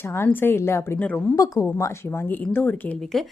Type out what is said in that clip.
சான்ஸே இல்லை அப்படின்னு ரொம்ப கோவமா சிவாங்கி இந்த ஒரு கேள்விக்கு.